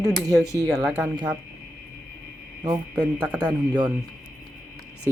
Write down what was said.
ดู detail key กันละกันครับ โอ้เป็นตั๊กแตนหุ่นยนต์